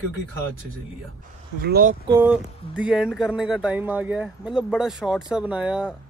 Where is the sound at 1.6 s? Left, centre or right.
Right.